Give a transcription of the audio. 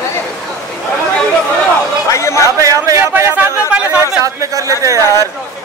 यहाँ पे, यहाँ पे, यहाँ पे, साथ में कर लेते हैं यार।